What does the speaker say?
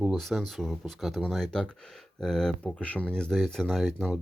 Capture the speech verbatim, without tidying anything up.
Було сенсу випускати. Вона і так, е, поки що, мені здається, навіть на